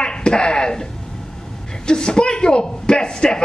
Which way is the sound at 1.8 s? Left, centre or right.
Left.